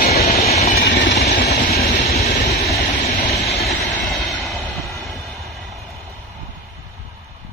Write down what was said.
(no speech)